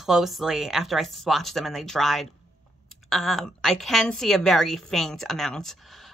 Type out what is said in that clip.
Closely after I swatched them and they dried, I can see a very faint amount.